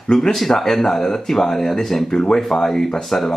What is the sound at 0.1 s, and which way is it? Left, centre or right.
Speech, centre.